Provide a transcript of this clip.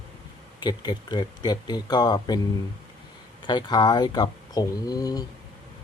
เกล็ดเกล็ดเกล็ดเกล็ดนี่ก็เป็น คล้ายๆกับผง